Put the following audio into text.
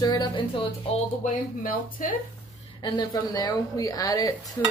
Stir it up until it's all the way melted, and then from there we add it to